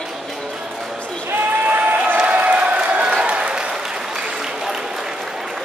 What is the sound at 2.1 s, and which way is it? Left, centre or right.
Applause, right.